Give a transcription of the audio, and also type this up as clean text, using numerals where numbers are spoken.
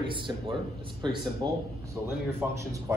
Pretty simpler. It's pretty simple. So linear functions,